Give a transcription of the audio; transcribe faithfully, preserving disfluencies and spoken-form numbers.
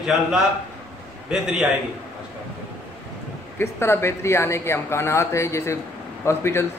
इंशाअल्लाह बेहतरी आएगी। किस तरह बेहतरी आने के अमकानात हैं, जैसे हॉस्पिटल?